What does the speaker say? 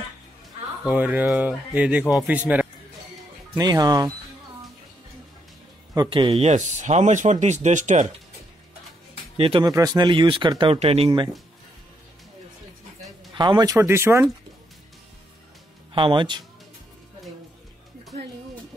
और ये देखो ऑफिस में नहीं, हाँ okay yes. How much for this duster? ये तो मैं पर्सनली यूज करता हूँ ट्रेनिंग में। How much for this one? How much?